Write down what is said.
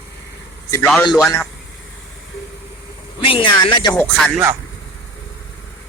10 ล้อล้วนๆนะครับ วิ่งงานน่าจะ6 คันเปล่า